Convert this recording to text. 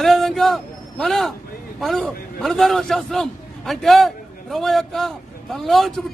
అదేవిధంగా మన ధర్మశాస్త్రం అంటే బ్రహ్మ యొక్క తనలోంచి.